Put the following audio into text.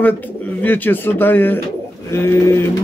Nawet wiecie co daje.